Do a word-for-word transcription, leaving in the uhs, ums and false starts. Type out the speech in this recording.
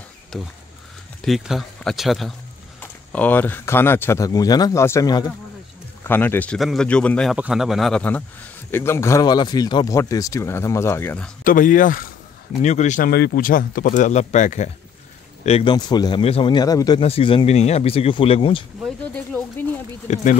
तो ठीक था, अच्छा था और खाना अच्छा था गूंज, है ना। लास्ट टाइम यहाँ का खाना टेस्टी था, मतलब जो बंदा यहाँ पर खाना बना रहा था ना, एकदम घर वाला फील था और बहुत टेस्टी बनाया था, मज़ा आ गया था। तो भैया न्यू कृष्णा में भी पूछा तो पता चला पैक है, एकदम फुल है। मुझे समझ नहीं आ रहा अभी तो इतना सीज़न भी नहीं है, अभी से क्यों फुल है गूंज? वही तो देख, लोग भी नहीं अभी इतने। इतने।